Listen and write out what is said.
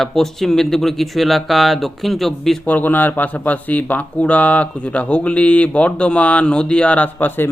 পশ্চিম মেদিনীপুরের কিছু এলাকা, দক্ষিণ 24 পরগনার পাশাপাশি বাঁকুড়া, কিছুটা হুগলি, বর্ধমান, নদিয়ার আশপাশে।